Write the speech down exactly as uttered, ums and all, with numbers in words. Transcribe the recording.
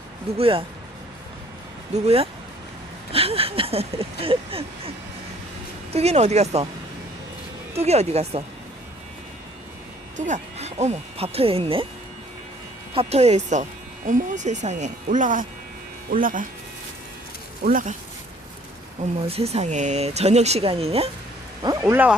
누구야? 누구야? 뚜기는 어디 갔어? 뚜기 어디 갔어? 뚜기야, 어머, 밥터에 있네? 밥터에 있어. 어머 세상에. 올라가, 올라가, 올라가. 어머 세상에. 저녁 시간이냐? 어? 올라와.